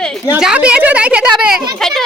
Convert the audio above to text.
যা পেয়েছো তাই খেতে হবে।